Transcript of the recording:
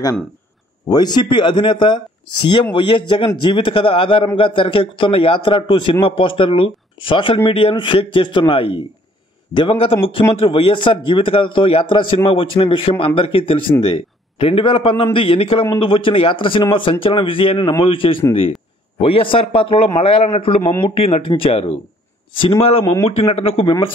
Jagan. YCP అధినేత CM YS Jagan జీవిత కథ ఆధారంగా తెరకెక్కుతున్న యాత్ర 2 సినిమా పోస్టర్లు సోషల్ మీడియాను షేక్ చేస్తున్నాయి. దివంగత ముఖ్యమంత్రి వైఎస్ఆర్ జీవిత కథతో యాత్ర సినిమా వచ్చిన విషయం అందరికీ తెలిసిందే. 2019 ఎన్నికల ముందు వచ్చిన యాత్ర సినిమా సంచలన విజయాన్ని నమోదు చేసింది. వైఎస్ఆర్ పాత్రలో మలయాళ నటుడు మమ్ముట్టి నటించారు. సినిమాలో మమ్ముట్టి నటనకు విమర్శ.